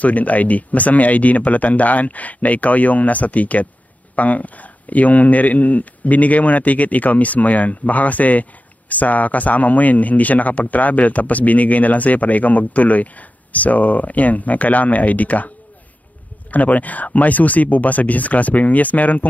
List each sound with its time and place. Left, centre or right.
0.0 s speech: left